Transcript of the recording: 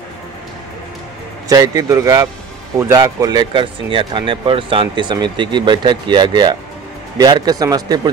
चैती दुर्गा पूजा को लेकर सिंघिया थाने पर शांति समिति की बैठक किया गया। बिहार के समस्तीपुर।